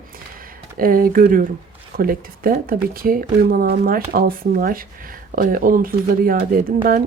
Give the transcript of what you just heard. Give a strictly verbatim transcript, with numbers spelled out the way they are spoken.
e, görüyorum kolektifte. Tabii ki uyumlananlar alsınlar, e, olumsuzları iade edin. Ben